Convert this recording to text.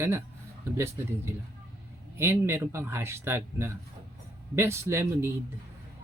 Na-bless na din sila. And meron pang hashtag na Best Lemonade.